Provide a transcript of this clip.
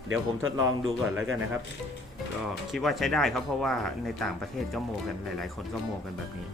เดี๋ยวผมทดลองดูก่อนแล้วกันนะครับ ก็คิดว่าใช้ได้ครับเพราะว่าในต่างประเทศก็โมกันหลาย ๆ คนก็โมกันแบบนี้